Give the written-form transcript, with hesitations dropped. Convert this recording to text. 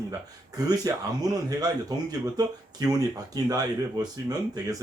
그것이 아무는 해가 이제 동지부터 기운이 바뀐다 이래 보시면 되겠습니다.